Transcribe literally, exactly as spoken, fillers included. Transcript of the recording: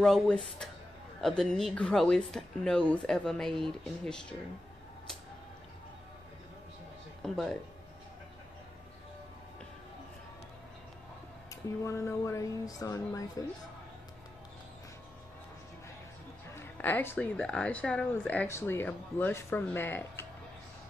Negroest of the Negroest nose ever made in history. But you wanna know what I used on my face? Actually, the eyeshadow is actually a blush from MAC.